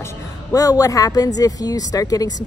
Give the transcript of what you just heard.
Well, what happens if you start getting some